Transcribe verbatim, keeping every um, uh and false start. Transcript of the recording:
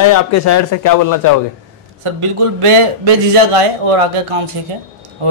आपके शहर से क्या बोलना चाहोगे? सर बिल्कुल बे बेझिझक आए और आके काम सीखे।